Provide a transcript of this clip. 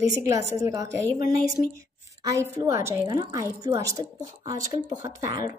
सी glasses लगा के आइए, वरना इसमें आई फ्लू आ जाएगा ना। आई फ्लू आजकल बहुत फैल।